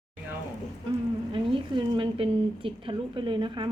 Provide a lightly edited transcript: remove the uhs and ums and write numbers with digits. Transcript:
อันนี้คือมันเป็นจิกทะลุไปเลยนะคะ